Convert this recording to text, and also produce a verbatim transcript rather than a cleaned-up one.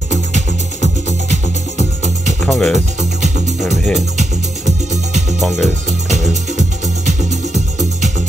The congos over here. Bongos, congos.